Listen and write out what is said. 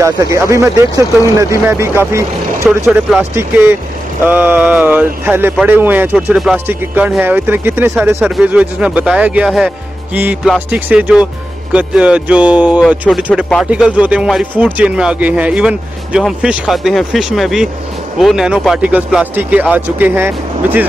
जा सके। अभी मैं देख सकता हूँ नदी में अभी काफ़ी छोटे छोटे प्लास्टिक के थैले पड़े हुए हैं, छोटे छोटे प्लास्टिक के कण हैं। इतने कितने सारे सर्वेज हुए जिसमें बताया गया है कि प्लास्टिक से जो छोटे छोटे पार्टिकल्स होते हैं वो हमारी फूड चेन में आ गए हैं। इवन जो हम फिश खाते हैं, फिश में भी वो nano particles plastic के आ चुके हैं, which is